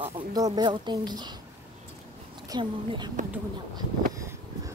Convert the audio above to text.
Doorbell thingy. Camera on me, I'm not doing that one.